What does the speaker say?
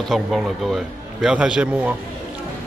痛风了，各位不要太羡慕哦。